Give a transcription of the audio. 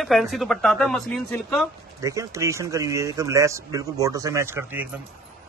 Fancy दुपट्टा आता है muslin silk का। देखिए क्रिएशन करी हुई है एकदम लेस, बिल्कुल बॉर्डर से मैच करती है एकदम।